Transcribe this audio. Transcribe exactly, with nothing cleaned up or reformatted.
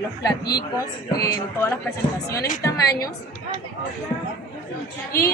Los platicos en todas las presentaciones y tamaños. Y